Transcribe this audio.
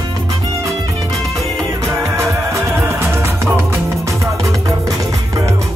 (no speech)